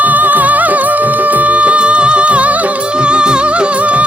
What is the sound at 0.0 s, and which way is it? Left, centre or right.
Music, right.